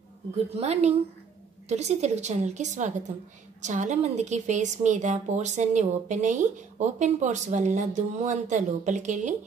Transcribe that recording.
Good morning, తులసి తెలుగు ఛానల్కి స్వాగతం. చాలామందికి ఫేస్ మీద పోర్స్ అన్నీ ఓపెన్ అయ్యి, ఓపెన్ పోర్స్ వలన దుమ్ము అంతా లోపలికి వెళ్ళి.